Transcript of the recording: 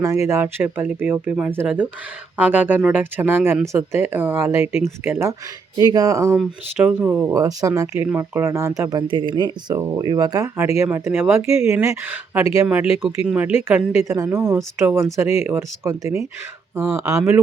ಚೆನ್ನಾಗಿದೆ. ಹಾರ್ಟ್ ಶೇಪಲ್ಲಿ POP ಮಾಡಿಸಿರೋದು. ಆಗಾಗ ನೋಡೋಕೆ ಚೆನ್ನಾಗಿ ಅನಿಸುತ್ತೆ ಆ ಲೈಟಿಂಗ್ಸ್ಗೆಲ್ಲ. ಈಗ ಸ್ಟವ್ ಸಣ್ಣ ಕ್ಲೀನ್ ಮಾಡ್ಕೊಳ್ಳೋಣ ಅಂತ ಬಂದಿದ್ದೀನಿ. ಸೊ ಇವಾಗ ಅಡುಗೆ ಮಾಡ್ತೀನಿ. ಯಾವಾಗ ಏನೇ ಅಡುಗೆ ಮಾಡಲಿ, ಕುಕ್ಕಿಂಗ್ ಮಾಡಲಿ, ಖಂಡಿತ ನಾನು ಸ್ಟವ್ ಒಂದ್ಸರಿ ಒರೆಸ್ಕೊತೀನಿ. ಆಮೇಲೂ.